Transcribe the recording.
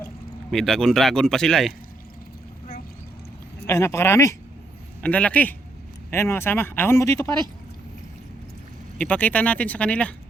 May dragon-dragon pa sila eh. Ay, napakarami. Ang lalaki. Ayan mga kasama. Ahon mo dito, pare. Ipakita natin sa kanila.